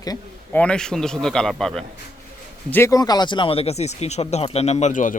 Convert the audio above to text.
অনেক সুন্দর সুন্দর কালার পাবেন। যে কোনো কালার ছিল আমাদের কাছে স্ক্রিনশট দিয়ে হটলাইন নাম্বার যোগাযোগ।